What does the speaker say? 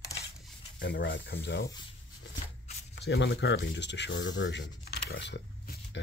and the rod comes out. Same on the carbine, just a shorter version. Press it.